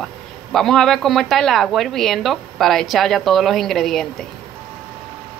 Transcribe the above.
Vamos a ver cómo está el agua hirviendo para echar ya todos los ingredientes.